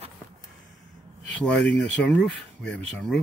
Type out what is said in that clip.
Sliding the sunroof. We have a sunroof.